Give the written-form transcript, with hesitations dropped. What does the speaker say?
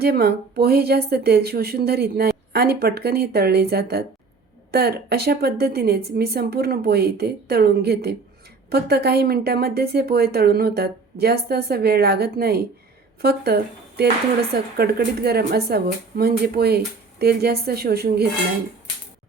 म्हणजे मग पोहे जास्त तेल शोषून धरीत नाही आणि पटकन हे तळले जातात. तर अशा पद्धतीनेच मी संपूर्ण पोहे इथे तळून घेते. फक्त काही मिनिटांमध्येच हे पोहे तळून होतात, जास्त असा वेळ लागत नाही. फक्त तेल थोडंसं कडकडीत गरम असावं, म्हणजे पोहे तेल जास्त शोषून घेत नाही.